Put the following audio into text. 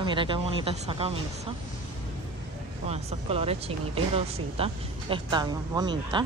Mira qué bonita esa camisa. Con esos colores chinita y rosita. Está bien bonita.